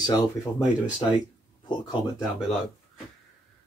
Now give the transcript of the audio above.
Yourself, if I've made a mistake, put a comment down below.